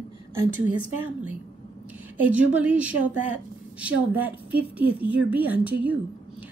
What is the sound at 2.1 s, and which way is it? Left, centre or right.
A woman's voice, centre.